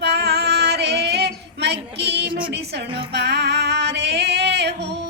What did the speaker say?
ಬಾರೆ, ಮಗ್ಗಿ ಮುಡಿಸೋಣ ಬಾರೆ. ಹೂ.